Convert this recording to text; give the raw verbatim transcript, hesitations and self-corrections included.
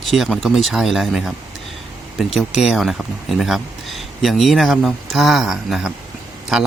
เชือกมันก็ไม่ใช่แล้วเห็นไหมครับ เป็นแก้วๆนะครับเนาะเห็นไหมครับ อย่างนี้นะครับเนาะถ้านะครับ ถ้า